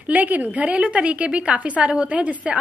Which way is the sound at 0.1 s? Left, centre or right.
Right.